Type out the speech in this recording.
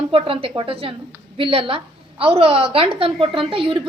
ಕೊಟ್ರಂತೆ quotation ಬಿಲ್ಲೆಲ್ಲ. ಅವರು ಗಂಡ ತಂದು ಕೊಟ್ರಂತ. ಇವ್ರಿಬ್ರು.